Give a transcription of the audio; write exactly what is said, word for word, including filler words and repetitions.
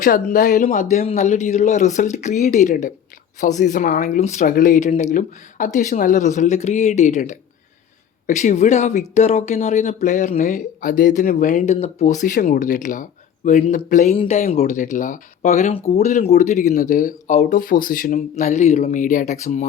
പക്ഷെ എന്തായാലും അദ്ദേഹം നല്ല രീതിയിലുള്ള റിസൾട്ട് ക്രിയേറ്റ് ചെയ്തിട്ടുണ്ട്. ഫസ്റ്റ് സീസൺ ആണെങ്കിലും സ്ട്രഗിൾ ചെയ്തിട്ടുണ്ടെങ്കിലും അത്യാവശ്യം നല്ല റിസൾട്ട് ക്രിയേറ്റ് ചെയ്തിട്ടുണ്ട്. പക്ഷേ ഇവിടെ ആ വിക്ടർ റോക്കെ എന്ന് പറയുന്ന പ്ലെയറിന് അദ്ദേഹത്തിന് വേണ്ടുന്ന പൊസിഷൻ കൊടുത്തിട്ടില്ല, വേണ്ടുന്ന പ്ലേയിങ് ടൈം കൊടുത്തിട്ടില്ല. പകരം കൂടുതലും കൊടുത്തിരിക്കുന്നത് ഔട്ട് ഓഫ് പൊസിഷനും നല്ല രീതിയിലുള്ള മീഡിയ അറ്റാക്സും.